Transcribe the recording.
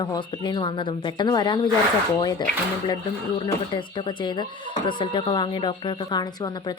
ഹോസ്പിറ്റലിൽ നിന്ന് വന്നതും പെട്ടെന്ന് വരാമെന്ന് വിചാരിച്ചാണ് പോയത്. പിന്നെ ബ്ലഡും യൂറിനൊക്കെ ടെസ്റ്റൊക്കെ ചെയ്ത് റിസൾട്ടൊക്കെ വാങ്ങി ഡോക്ടറൊക്കെ കാണിച്ച് വന്നപ്പോഴത്തേക്കും.